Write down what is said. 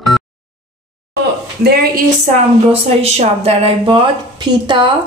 So there is some grocery shop that I bought pita.